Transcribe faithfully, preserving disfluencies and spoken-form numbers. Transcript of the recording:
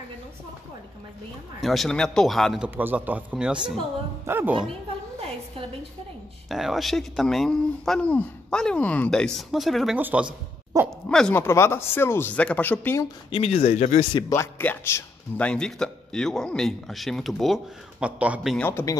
Não só alcoólica, mas bem amarga. Eu achei ela meio torrada, então por causa da torra ficou meio assim. Ela é boa. Ela é boa. Pra mim vale um dez, porque ela é bem diferente. É, eu achei que também vale um, vale um dez. Uma cerveja bem gostosa. Bom, mais uma provada, selo Zeca Pachopinho. E me diz aí, já viu esse Black Cat da Invicta? Eu amei, achei muito boa. Uma torra bem alta, bem